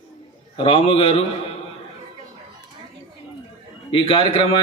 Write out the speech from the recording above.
రాము గారు ఈ కార్యక్రమాన్ని.